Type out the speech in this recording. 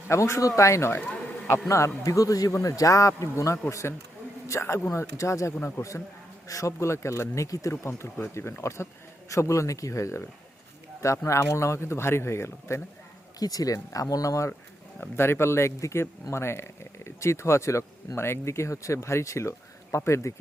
এবং শুধু তাই নয়, আপনার বিগত জীবনে যা আপনি গুনাহ করছেন, যা যা গুনাহ করছেন, সবগুলোকে আল্লাহ নেকিতে রূপান্তর করে দিবেন, অর্থাৎ সবগুলো নেকি হয়ে যাবে। তা আপনার আমলনামা কিন্তু ভারী হয়ে গেল, তাই না? কি ছিলেন আমলনামার দাঁড়িপাল্লা একদিকে মানে চিত হওয়া ছিল, মানে একদিকে হচ্ছে ভারী ছিল পাপের দিকে।